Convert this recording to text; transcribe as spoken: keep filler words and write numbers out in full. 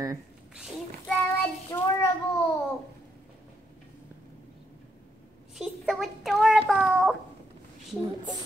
She's so adorable. She's so adorable. She is.